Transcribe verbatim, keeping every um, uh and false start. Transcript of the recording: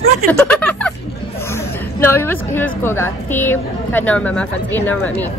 No, he was he was a cool guy. He had never met my friends. He had never met me.